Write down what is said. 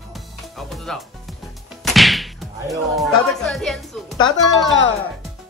我不知道。哎呦，答对，画蛇添足。答对了。